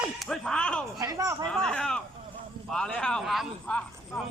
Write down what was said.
เฮ้ยฟาว ไผเฝ้าไผเฝ้า แล้วฟาวแล้วฟาว